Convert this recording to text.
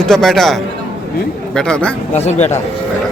তো বেটা, বেটা না? বাছুর বেটা। বেটা।